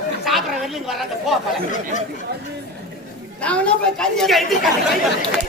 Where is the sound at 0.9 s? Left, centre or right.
Centre.